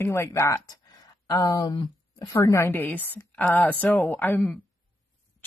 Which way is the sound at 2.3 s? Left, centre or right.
Left.